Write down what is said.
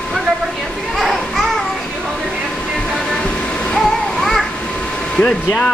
Want to rub our hands together? Can you hold your hands with me, Good job.